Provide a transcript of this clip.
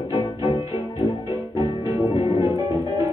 (no speech)